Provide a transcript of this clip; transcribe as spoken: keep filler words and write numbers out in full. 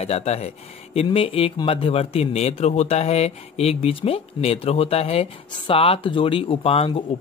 जाता है। इनमें एक मध्यवर्ती नेत्र होता है, एक बीच में नेत्र होता है। सात जोड़ी उपांग।